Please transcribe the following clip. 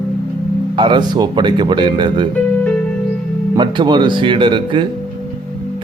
அரசு ஒப்படைக்கப்படுகின்றது. மற்றொரு சீடருக்கு.